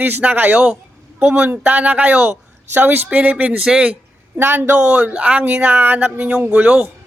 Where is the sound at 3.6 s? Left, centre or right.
Centre.